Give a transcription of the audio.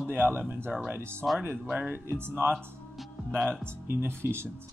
The elements are already sorted, where it's not that inefficient.